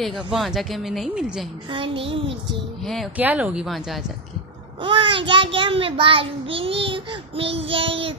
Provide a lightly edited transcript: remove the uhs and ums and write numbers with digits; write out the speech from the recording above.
वहाँ जाके हमें नहीं मिल जाएंगे? हाँ, नहीं मिल जाएंगे। हैं, क्या लोगी वहाँ जा जाके? वहाँ जाके हमें बालू भी नहीं मिल जाएंगे।